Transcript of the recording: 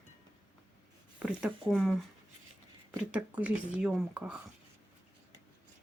При таких зйомках.